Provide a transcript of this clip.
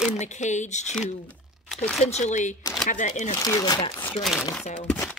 in the cage to potentially have that interfere with that string. So.